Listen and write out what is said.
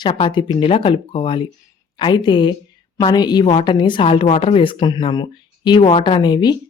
చపాతీ పిండిలా కలుపుకోవాలి. అయితే మనం ఈ వాటర్ని సాల్ట్ వాటర్ వేసుకుంటున్నాము. ఈ వాటర్ అనేవి